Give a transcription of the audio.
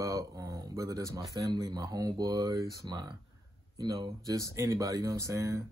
About whether that's my family, my homeboys, my, you know, just anybody, you know what I'm saying?